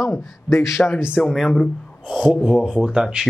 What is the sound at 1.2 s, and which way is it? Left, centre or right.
Speech, centre.